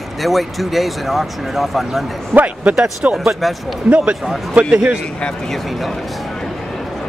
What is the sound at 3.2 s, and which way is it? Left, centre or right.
Speech, centre.